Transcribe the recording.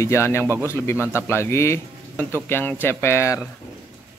Di jalan yang bagus lebih mantap lagi. Untuk yang ceper.